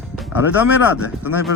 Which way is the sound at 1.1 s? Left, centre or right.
Centre.